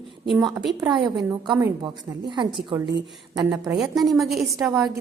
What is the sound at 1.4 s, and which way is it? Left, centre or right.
A woman's voice, centre.